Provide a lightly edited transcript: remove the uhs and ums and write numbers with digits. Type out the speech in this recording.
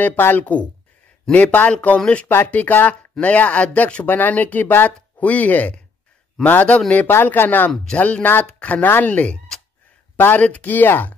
नेपाल को Nepal communist party का नया अध्यक्ष बनाने की बात हुई है। माधव नेपाल का नाम झलनाथ खनाल ने पारित किया।